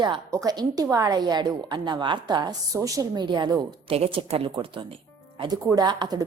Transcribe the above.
ఒక ఇంటి వాడయ్యాడు అన్న వార్త సోషల్ మీడియాలో తెగ చక్కర్లు కొడుతోంది. అది కూడా అతడు.